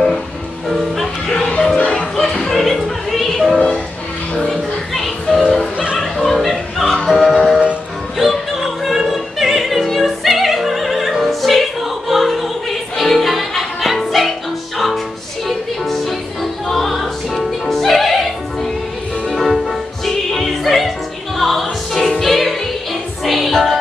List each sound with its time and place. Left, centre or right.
2.1 s music: centre
3.5 s music: left
4.4 s music: centre
5.9 s opera: centre
7.1 s music: centre
8.2 s opera: centre
12.1 s music: centre
15.4 s music: centre
20.2 s opera: centre
21.4 s music: centre